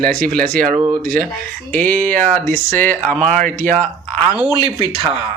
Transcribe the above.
ইলাচি ফিলাচি আৰু দিছে। এয়া দিছে আমাৰ এতিয়া আঙুলি পিঠা।